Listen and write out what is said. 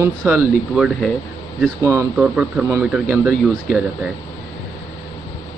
सा लिक्विड है जिसको आमतौर पर थर्मामीटर के अंदर यूज़ किया जाता है?